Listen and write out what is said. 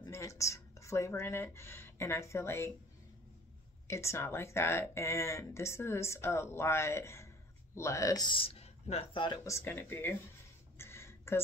Mint flavor in it, and I feel like it's not like that. And this is a lot less than I thought it was gonna be, because